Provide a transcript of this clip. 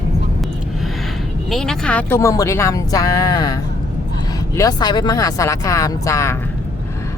นี่นะคะ ตัวเมืองบุรีรัมย์จ้า เลี้ยวซ้ายไปมหาสารคามจ้า